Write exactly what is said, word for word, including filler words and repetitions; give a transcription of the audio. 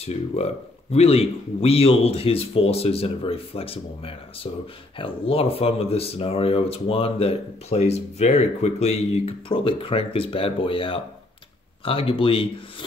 to uh, really wield his forces in a very flexible manner. So had a lot of fun with this scenario. It's one that plays very quickly. You could probably crank this bad boy out, arguably.